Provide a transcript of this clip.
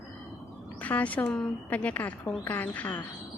พาชมบรรยากาศโครงการค่ะ